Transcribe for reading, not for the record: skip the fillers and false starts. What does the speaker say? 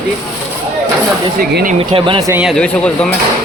દેશી ઘીની મીઠાઈ બને છે અહીંયા, જોઈ શકો છો તમે.